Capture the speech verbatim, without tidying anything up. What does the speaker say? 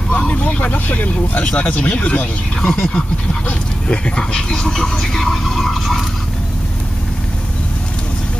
Laden die morgen bei Nacht hoch. Alles klar, kannst du mal hier ein Bild machen. Anschließend dürfen Sie gerne nur nachfahren.